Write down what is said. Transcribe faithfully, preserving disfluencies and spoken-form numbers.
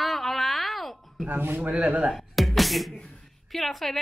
เอาแล้ว อ่ะมึงก็ไม่ได้เล่นแล้วแหละ พี่รัฐเคยเล่น